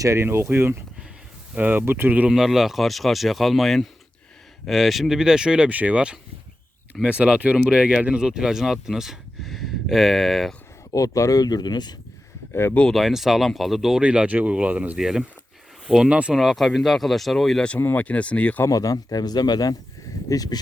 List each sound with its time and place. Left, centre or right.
0.0 s speech: right
2.3 s speech: centre
10.9 s speech: left
12.9 s speech: centre
14.0 s speech: centre
14.9 s speech: centre
17.7 s speech: left
18.0 s speech: centre
18.7 s speech: left
20.3 s speech: left